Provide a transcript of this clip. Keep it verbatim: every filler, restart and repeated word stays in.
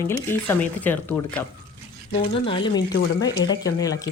ഈ സമയത്ത് ചേർത്ത് കൊടുക്കാം. മൂന്ന് നാല് മിനിറ്റ് കൂടുമ്പോൾ ഇടയ്ക്കൊന്ന് ഇളക്കി.